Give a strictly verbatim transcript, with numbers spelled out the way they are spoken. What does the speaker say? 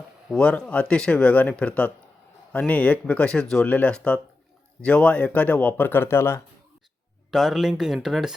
वर अतिशय वेगाने फिरतात आणि एकमेकाशी जोडलेले असतात. जेव्हा एखाद्या वापरकर्त्याला स्टारलिंक इंटरनेट.